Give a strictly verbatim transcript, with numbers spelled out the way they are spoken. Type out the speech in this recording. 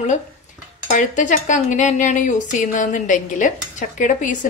നമ്മൾ പഴുത്ത ചക്ക അങ്ങനെ തന്നെയാണ് യൂസ് ചെയ്യുന്നതെന്നുണ്ടെങ്കിൽ ചക്കയുടെ പീസ്.